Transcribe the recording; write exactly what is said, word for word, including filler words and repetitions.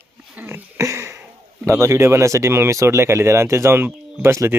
आता व्हिडिओ बनवण्यासाठी मग मी सोडलंय खाली त्याला आणि ते जाऊन बसलं ते.